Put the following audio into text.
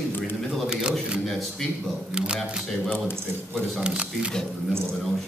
We're in the middle of the ocean in that speedboat. You'll have to say, well, if they put us on a speedboat in the middle of an ocean.